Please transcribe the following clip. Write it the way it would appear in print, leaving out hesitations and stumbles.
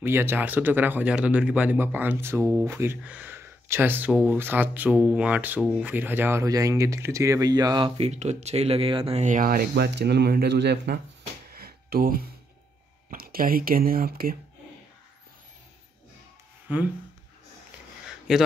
भैया 400 तो कराओ, 1000 तो दूर की बात, एक बार 500, फिर 600, 700, 800, फिर 1000 हो जाएंगे धीरे धीरे भैया, फिर तो अच्छा ही लगेगा ना यार। एक बार चैनल मोनेटाइज हो जाए अपना तो क्या ही कहने हैं आपके। ये तो।